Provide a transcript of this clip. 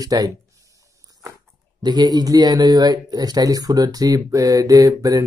Style. देखिए easily and stylish food 3 day brand।